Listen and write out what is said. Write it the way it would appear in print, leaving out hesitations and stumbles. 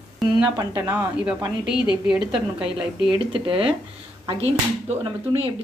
என்ன பண்ணிட்டேன்னா, இதை பண்ணிவிட்டு இதை இப்படி எடுத்துடணும். கையில் இப்படி எடுத்துட்டு அகெயின் நம்ம துணியை எப்படி